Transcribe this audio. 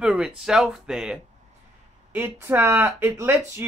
Itself there, it lets you